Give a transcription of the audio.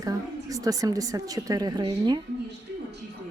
174 гривні.